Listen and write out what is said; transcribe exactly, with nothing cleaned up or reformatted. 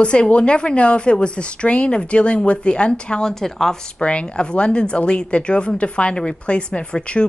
We'll say we'll never know if it was the strain of dealing with the untalented offspring of London's elite that drove him to find a replacement for true.